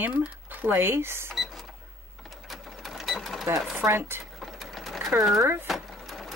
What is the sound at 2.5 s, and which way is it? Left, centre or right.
Sewing machine, centre.